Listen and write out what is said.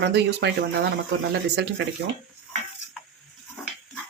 Use பண்ணிட்டு வந்தால் தான் நமக்கு ஒரு நல்ல ரிசல்ட்டும் கிடைக்கும்.